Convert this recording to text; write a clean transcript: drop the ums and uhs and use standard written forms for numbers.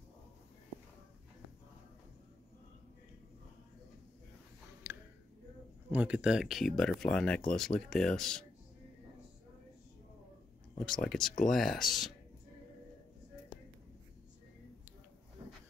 Look at that cute butterfly necklace. Look at this. Looks like it's glass.